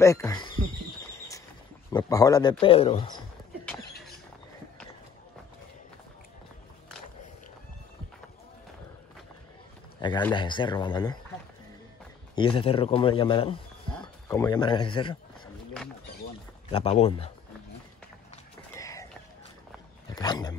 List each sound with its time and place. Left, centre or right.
0.0 s speech: centre
1.9 s a man's voice: centre
3.6 s a sound: centre
10.0 s a man's voice: centre
12.4 s a man's voice: centre
16.7 s speech: left
18.3 s clip-clop: centre
20.1 s speech: centre